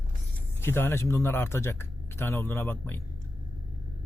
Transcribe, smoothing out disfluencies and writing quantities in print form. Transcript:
İki tane, şimdi onlar artacak. İki tane olduğuna bakmayın.